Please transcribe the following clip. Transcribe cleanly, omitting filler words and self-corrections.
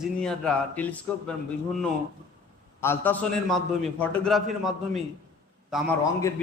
ইঞ্জিনিয়াররা টেলিস্কোপ বিভিন্ন আলট্রাসাউন্ডের মাধ্যমে, ফটোগ্রাফির মাধ্যমে তা আমার অঙ্গের।